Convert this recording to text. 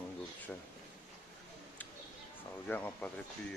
Dolce. Salutiamo a Padre Pio.